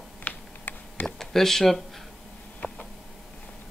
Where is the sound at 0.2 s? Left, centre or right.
Left.